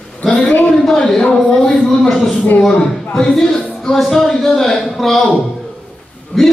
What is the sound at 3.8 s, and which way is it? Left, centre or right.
A man's voice, centre.